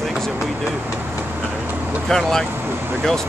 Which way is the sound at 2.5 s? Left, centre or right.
Right.